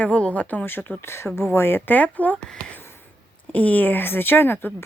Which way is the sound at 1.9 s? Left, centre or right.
Left.